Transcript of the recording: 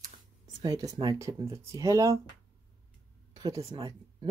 Zweites Mal tippen wird sie heller. Drittes Mal.